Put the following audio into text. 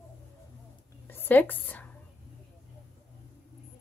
6.